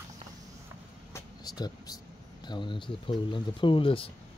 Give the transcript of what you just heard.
Steps down into the pool, and the pool is